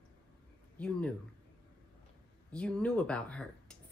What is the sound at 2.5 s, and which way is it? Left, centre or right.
Speech, centre.